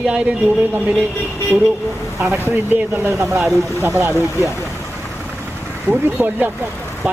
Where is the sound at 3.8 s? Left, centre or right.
Right.